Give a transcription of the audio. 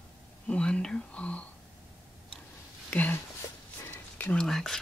Wonderful. Good. You can relax.